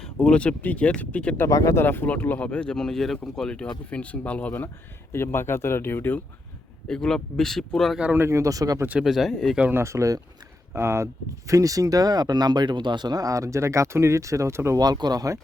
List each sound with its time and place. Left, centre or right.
0.0 s speech: centre
1.5 s speech: left
1.7 s speech: left
5.1 s speech: left
6.8 s speech: centre
8.0 s speech: right
8.3 s speech: right
9.0 s speech: centre
9.7 s speech: right
14.8 s speech: right